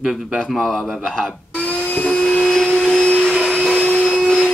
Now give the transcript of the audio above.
This is the best mala I've ever had.